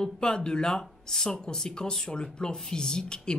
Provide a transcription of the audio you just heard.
Pas de là sans conséquence sur le plan physique et.